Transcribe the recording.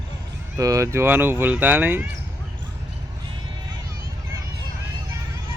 તો જોવાનું ભૂલતા નહીં.